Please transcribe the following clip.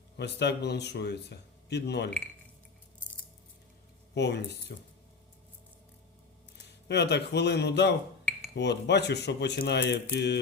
Ось так бланшується. Під ноль. Повністю. Ну, я так хвилину дав. От, бачу, що починає.